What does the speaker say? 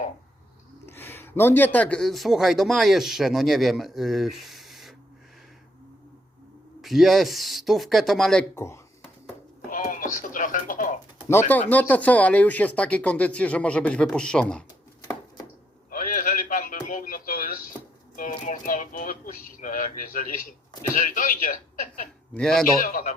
No nie tak, słuchaj, no ma jeszcze, no nie wiem, jest stówkę to ma lekko. O, no to trochę no. No to co, ale już jest w takiej kondycji, że może być wypuszczona. No jeżeli pan by mógł, no to jest, to można by było wypuścić, no jak jeżeli dojdzie. Nie no, Kiedy ona tam